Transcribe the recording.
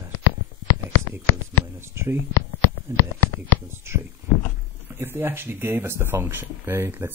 At x equals minus 3 and x equals 3. If they actually gave us the function, okay, let's